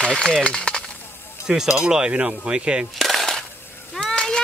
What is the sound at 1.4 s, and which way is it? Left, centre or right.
Speech, centre.